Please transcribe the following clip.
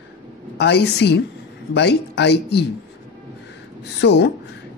IC by IE. So